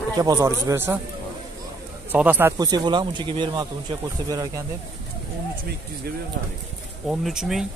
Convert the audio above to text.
Aka, bozoringiz bersin. Savdosini aytib qo'ysak bo'ladimi? Bunchaga bermabdi, bunchaga qo'shsa berar ekan deb. 13 200 ga bermadik. 13.